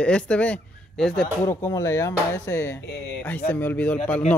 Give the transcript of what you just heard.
Este ve, es de puro, ¿cómo le llama ese? Ay, se me olvidó el palo. No,